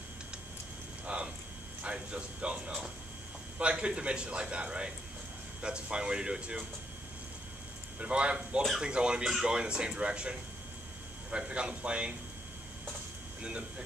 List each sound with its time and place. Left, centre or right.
1.0 s a sound: right
1.8 s a man's voice: right
8.0 s a man's voice: right
13.4 s a man's voice: centre